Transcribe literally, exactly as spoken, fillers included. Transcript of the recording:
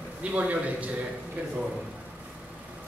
Li voglio leggere per voi.